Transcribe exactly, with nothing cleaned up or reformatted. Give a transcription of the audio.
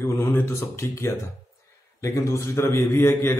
उन्होंने तो सब ठीक किया था। लेकिन दूसरी तरफ ये भी है कि।